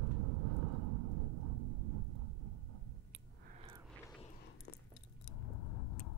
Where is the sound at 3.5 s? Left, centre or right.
Right.